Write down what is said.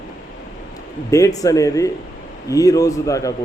Dates అనేది ఈ రోజు దాకా.